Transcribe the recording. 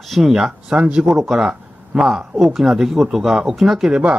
深夜3時頃から、大きな出来事が起きなければ。